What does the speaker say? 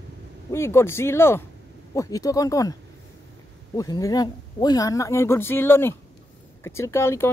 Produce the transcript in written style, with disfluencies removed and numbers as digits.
Wih, Godzilla. Wah, itu kawan-kawan. Wih, ini wih, anaknya Godzilla nih. Kecil kali kawan.